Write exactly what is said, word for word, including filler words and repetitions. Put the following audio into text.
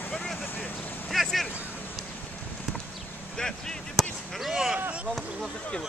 Главное, щоб на скинув.